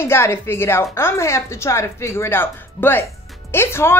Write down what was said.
Got it figured out. I'm gonna have to try to figure it out. But it's hard.